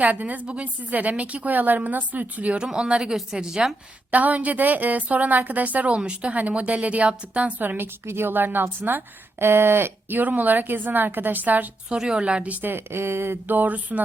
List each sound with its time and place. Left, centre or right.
0.0 s speech: right
2.7 s a woman's voice: right
4.1 s speech: right
6.0 s a woman's voice: centre
6.3 s a woman's voice: right
7.6 s speech: right
8.0 s speech: right
9.4 s speech: right
11.9 s a woman's voice: centre
12.6 s speech: right
13.6 s speech: right